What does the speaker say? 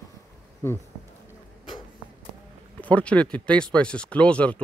Fortunately, taste-wise is closer to